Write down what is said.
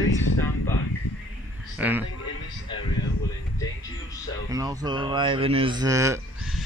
Stand back. Standing in this area will endanger yourself. And also arriving is.